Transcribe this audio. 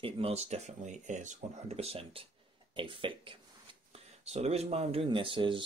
It most definitely is 100% a fake. So the reason why I'm doing this is